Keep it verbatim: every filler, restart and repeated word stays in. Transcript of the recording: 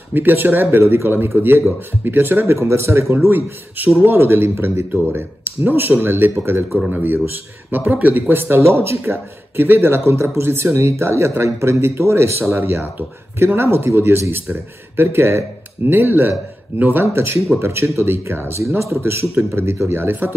Mi piacerebbe, lo dico all'amico Diego, mi piacerebbe conversare con lui sul ruolo dell'imprenditore, non solo nell'epoca del coronavirus, ma proprio di questa logica che vede la contrapposizione in Italia tra imprenditore e salariato, che non ha motivo di esistere, perché nel novantacinque per cento dei casi il nostro tessuto imprenditoriale è fatto